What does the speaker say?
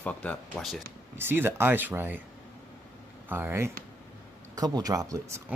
Fucked up. Watch this. You see the ice, right? Alright. Couple droplets.